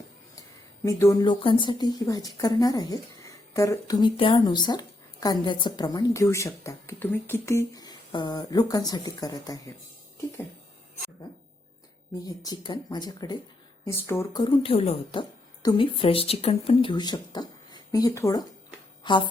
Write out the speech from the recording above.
मी दोन लोकांसाठी ही भाजी करणार आहे, तर तुम्ही त्यानुसार कांद्याचं प्रमाण घेऊ शकता की तुम्ही किती लोकांसाठी करत आहे. ठीक आहे. बघा, मी हे चिकन माझ्याकडे मी स्टोअर करून ठेवलं होतं. तुम्ही फ्रेश चिकन पण घेऊ शकता. मी हे थोडं हाफ.